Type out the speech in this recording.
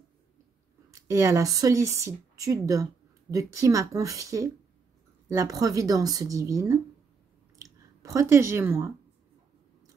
Et à la sollicitude de qui m'a confié la providence divine, protégez-moi.